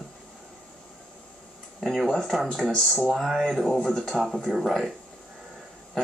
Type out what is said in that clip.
And your left arm's going to slide over the top of your right. Now